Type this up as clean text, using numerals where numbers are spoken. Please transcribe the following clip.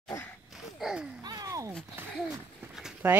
Play.